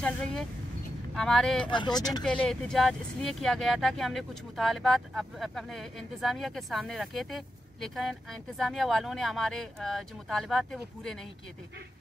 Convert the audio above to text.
चल रही है। हमारे 2 दिन पहले एहतजाज इसलिए किया गया था कि हमने कुछ मुतालबात अपने इंतज़ामिया के सामने रखे थे, लेकिन इंतज़ामिया वालों ने हमारे जो मुतालबात थे वो पूरे नहीं किए थे।